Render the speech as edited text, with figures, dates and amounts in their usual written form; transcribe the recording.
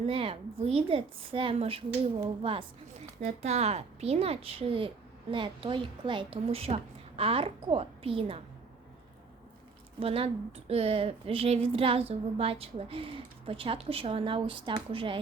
Не вийде, це, можливо, у вас не та піна чи не той клей, тому що Арко піна, вона вже відразу ви бачили спочатку, що вона ось так уже.